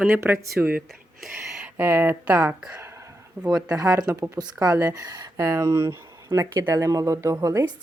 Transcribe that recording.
Вони працюють. Так, от, гарно попускали, накидали молодого листя.